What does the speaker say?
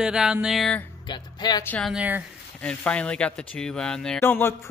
It on there, got the patch on there, and finally got the tube on there. Don't look